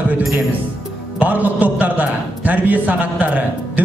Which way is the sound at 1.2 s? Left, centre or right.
Right.